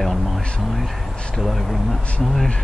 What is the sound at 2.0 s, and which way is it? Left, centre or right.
Speech, centre.